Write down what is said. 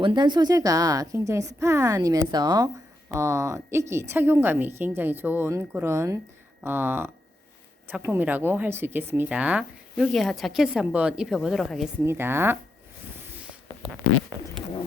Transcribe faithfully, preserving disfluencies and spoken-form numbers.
원단 소재가 굉장히 스판이면서 어, 입기 착용감이 굉장히 좋은 그런 어, 작품이라고 할 수 있겠습니다. 여기 자켓 한번 입혀보도록 하겠습니다.